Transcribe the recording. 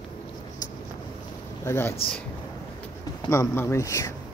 Ragazzi, mamma mia.